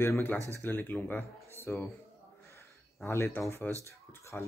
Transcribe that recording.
देर में क्लासेस के लिए निकलूँगा, सो नहा लेता हूँ फर्स्ट, कुछ खा।